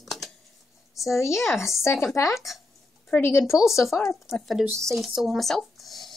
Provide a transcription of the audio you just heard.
So yeah, second pack. Pretty good pull so far, if I do say so myself.